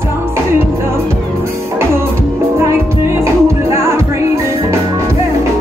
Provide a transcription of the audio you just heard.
I'm still up like this hula raining. Yeah.